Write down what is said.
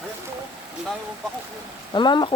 Ayan po, oh. Ang dami pong pako. Mama.